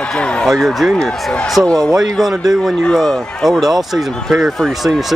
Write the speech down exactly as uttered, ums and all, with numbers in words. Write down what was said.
Oh, you're a junior. Yes, sir. So uh, what are you going to do when you, uh, over the off season, prepare for your senior season?